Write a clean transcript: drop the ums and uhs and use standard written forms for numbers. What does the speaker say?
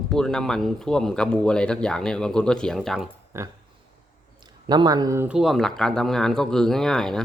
พูดน้ำมันท่วมกระบูอะไรทักอย่างเนี่ยบางคนก็เถียงจังนะ น้ำมันท่วมหลักการทำงานก็คือง่ายๆนะ